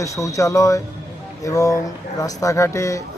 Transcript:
শৌচালয় এবং রাস্তাঘাটে।